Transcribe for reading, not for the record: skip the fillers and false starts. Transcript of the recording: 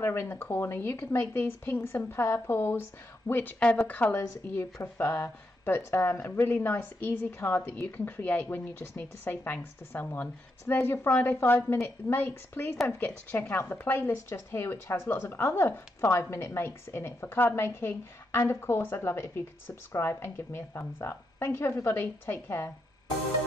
In the corner. You could make these pinks and purples, whichever colours you prefer, but a really nice easy card that you can create when you just need to say thanks to someone. So there's your Friday 5-minute makes. Please don't forget to check out the playlist just here, which has lots of other 5-minute makes in it for card making. And of course, I'd love it if you could subscribe and give me a thumbs up. Thank you, everybody. Take care.